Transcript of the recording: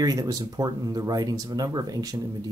That was important in the writings of a number of ancient and medieval.